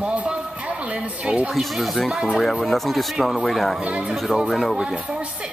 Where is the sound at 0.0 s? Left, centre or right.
Centre.